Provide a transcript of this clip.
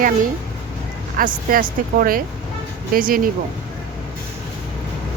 আমি আস্তে আস্তে করে ভেজে নিব।